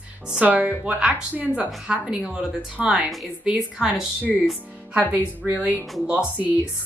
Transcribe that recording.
So what actually ends up happening a lot of the time is these kind of shoes have these really glossy,